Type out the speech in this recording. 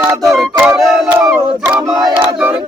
আদর করে লো, জামাই আদর।